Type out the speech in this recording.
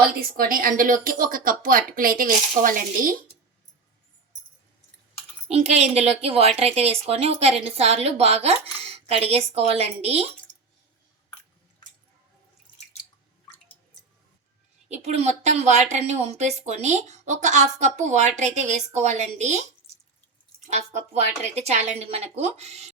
Bowl తీసుకొని అందులోకి ఒక కప్పు అటుకులు అయితే వేసుకోవాలండి. ఇంకా ఇందులోకి వాటర్ అయితే వేసుకొని ఒక 2 సార్లు బాగా కడిగేసుకోవాలండి. ఇప్పుడు మొత్తం వాటర్ అన్ని వంపేసుకొని ఒక half cup water అయితే వేసుకోవాలండి. Half cup water అయితే చాలండి మనకు.